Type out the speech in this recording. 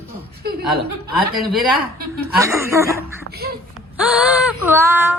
હાલો, આ ત્રણ ભેરા, આ લીધા. વાહ.